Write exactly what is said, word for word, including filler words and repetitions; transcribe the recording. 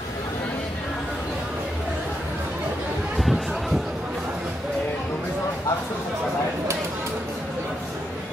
Νομίζω άκουσα ότι θα ξαναέρθει.